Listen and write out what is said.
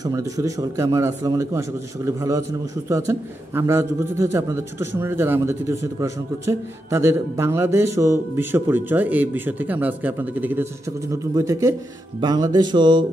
সম্মানিত সুধী সকলকে আমার আসসালামু আলাইকুম। আশা করছি সকলে ভালো আছেন এবং সুস্থ আছেন। আমরা আজ উপস্থিত হয়েছে আপনাদের ছোট সময় যারা আমাদের তৃতীয় শ্রেণীতে পড়াশোনা করছে তাদের বাংলাদেশ ও বিশ্ব পরিচয় এই বিষয় থেকে আমরা আজকে আপনাদেরকে দেখিয়ে দেওয়ার চেষ্টা করছি নতুন বই থেকে বাংলাদেশ ও